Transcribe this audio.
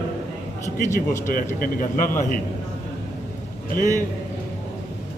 चुकीची गोष्ट या ठिकाणी घडणार नाही. आणि.